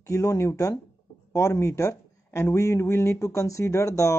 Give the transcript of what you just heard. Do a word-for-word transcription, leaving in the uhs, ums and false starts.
kilonewton per meter, and we will need to consider the